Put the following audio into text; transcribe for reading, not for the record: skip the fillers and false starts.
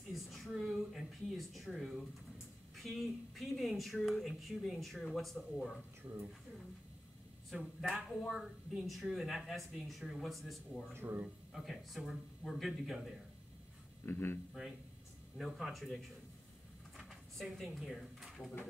Is true and P is true. P being true and Q being true, what's the or? True. So that or being true and that S being true, what's this or? True. Okay, so we're good to go there. Mm-hmm. Right? No contradiction. Same thing here. Well, but